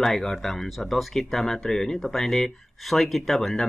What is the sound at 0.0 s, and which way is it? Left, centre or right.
Speech, centre.